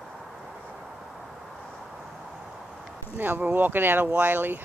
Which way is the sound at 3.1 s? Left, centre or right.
Right.